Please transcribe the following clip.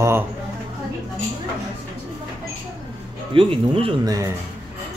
아, 여기 너무 좋네.